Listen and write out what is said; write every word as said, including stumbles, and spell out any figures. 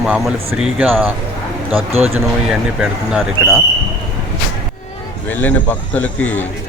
మామూలు ఫ్రీగా దద్దోజనం ఇవన్నీ పెడుతున్నారు ఇక్కడ. వెళ్ళిన భక్తులకి.